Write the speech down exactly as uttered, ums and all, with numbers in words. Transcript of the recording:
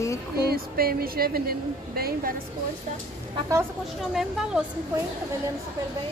Isso, P M G vendendo bem, várias cores, tá? A calça continua o mesmo valor, cinquenta, vendendo super bem.